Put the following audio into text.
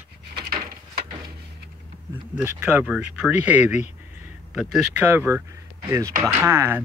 This cover is pretty heavy, but this cover is behind.